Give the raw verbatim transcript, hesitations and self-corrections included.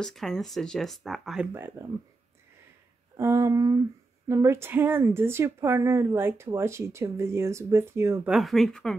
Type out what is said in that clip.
Just kind of suggest that I buy them. Um, number ten, does your partner like to watch YouTube videos with you about reborn?